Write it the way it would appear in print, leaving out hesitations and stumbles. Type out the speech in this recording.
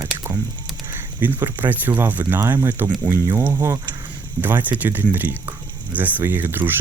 Батьком. Він пропрацював наймитом у нього 21 рік за своїх дружин.